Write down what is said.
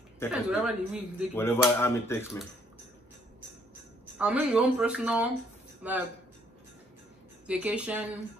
Technically. Whatever the week, whatever Ami takes me. I mean your own personal, like, vacation.